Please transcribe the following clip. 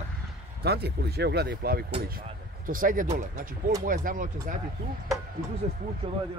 Tam ti je kulić, evo gledaj plavi kulić. To sad ide dole, znači pol moje zemlje će zati tu i tu se spušta dole.